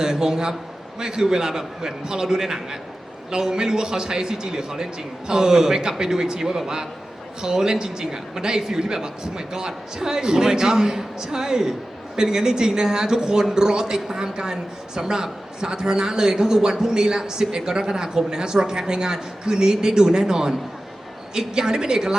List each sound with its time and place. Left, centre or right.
0.0 s a woman's voice: centre